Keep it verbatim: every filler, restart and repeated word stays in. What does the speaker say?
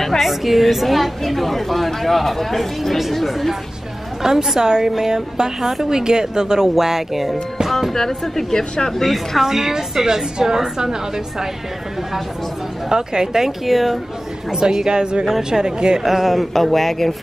Excuse me. You're doing a fine job. I'm sorry, ma'am, but how do we get the little wagon? Um, that is at the gift shop booth counter, so that's just on the other side here from the gift shop. Okay, thank you. So you guys, we're gonna try to get um, a wagon.